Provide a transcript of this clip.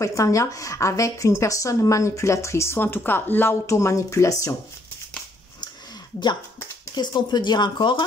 Est en lien avec une personne manipulatrice, ou en tout cas l'auto-manipulation. Bien, qu'est-ce qu'on peut dire encore?